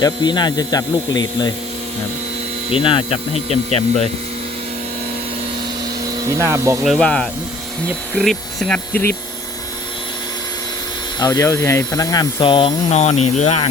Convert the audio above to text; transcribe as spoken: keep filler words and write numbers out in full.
เดี๋ยวปีหน้าจะจัดลูกเลดเลยนะครับปีหน้าจัดให้แจ่มๆเลย ปีหน้าบอกเลยว่าเงียบกริบสงัดกริบ เอาเดี๋ยวสิให้พนักงานสองนอนี่ล่าง